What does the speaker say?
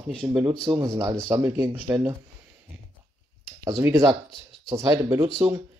Nicht in Benutzung, das sind alles Sammelgegenstände. Also wie gesagt, zurzeit in Benutzung.